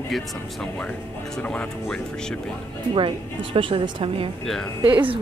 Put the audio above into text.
Get some somewhere because I don't want to have to wait for shipping. Right, especially this time of year. Yeah. It is.